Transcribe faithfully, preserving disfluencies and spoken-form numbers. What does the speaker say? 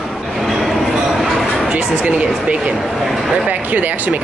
Jason's gonna get his bacon. Right back here, they actually make